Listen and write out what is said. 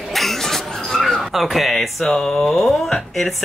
Okay, so it